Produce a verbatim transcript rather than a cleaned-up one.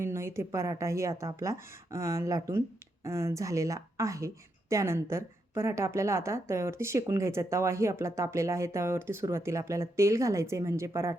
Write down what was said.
इथे पराठाही आता आपला लाटून झालेला आहे. त्यानंतर पराठा आपल्याला आता तव्यावरती शेकून घ्यायचा. तवाही आपला तापलेला आहे. तव्यावरती सुरुवातीला आपल्याला तेल घालायचं आहे, म्हणजे पराठा.